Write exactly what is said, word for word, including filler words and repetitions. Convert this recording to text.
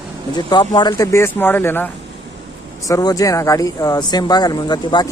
म्हणजे top model ते best model आहे ना, सर्व जे आहे ना गाडी सेम बघायला मिळून जाते. बाकी.